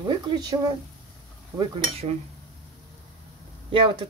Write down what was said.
Выключила, выключу. Я вот.